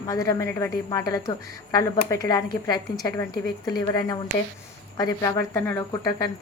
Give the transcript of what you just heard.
మధురమైనటువంటి మాటలతో ప్రలోభ పెట్టడానికి ప్రయత్నించేటువంటి వ్యక్తులు ఎవరైనా ఉంటే వారి ప్రవర్తనలో కుట్ర.